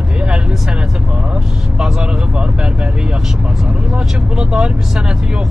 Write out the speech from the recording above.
Əlinin sənəti var, bacarığı var, bərbərliyi yaxşı bacarır. Lakin buna dair bir sənəti yoxdur.